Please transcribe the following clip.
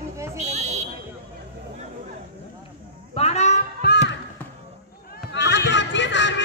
12-5। बहुत ही अच्छी सर्विस।